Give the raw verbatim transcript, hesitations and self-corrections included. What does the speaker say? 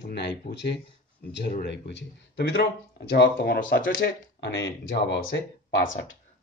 તમને આપ્યું છે, જરૂર આપ્યું છે. તો મિત્રો, જવાબ તમારો સાચો છે અને જવાબ આવશે પાસઠ.